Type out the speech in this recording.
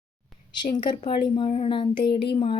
ಶಂಕರ್ಪಾಳಿ ಮಾಡೋಣ ಅಂತ ಹೇಳಿ.